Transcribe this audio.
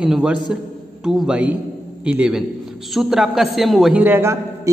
Inverse 2/11। सूत्र आपका same वही रहेगा,